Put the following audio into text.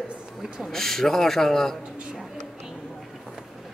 10号上了。